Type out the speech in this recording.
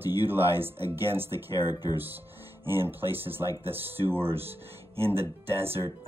To utilize against the characters in places like the sewers, in the desert.